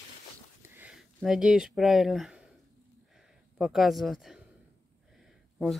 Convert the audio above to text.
Надеюсь, правильно показывает. Вот.